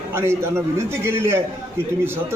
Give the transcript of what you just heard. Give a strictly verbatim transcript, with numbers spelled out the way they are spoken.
आणि त्यांना विनंती केलेली आहे की तुम्ही सतत.